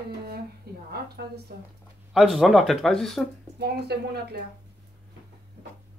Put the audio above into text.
Ja, 30. Also Sonntag, der 30. Morgen ist der Monat leer.